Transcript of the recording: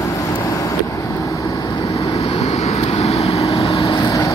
(no speech)